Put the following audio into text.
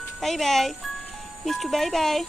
Bye bye Mishtu, bye bye.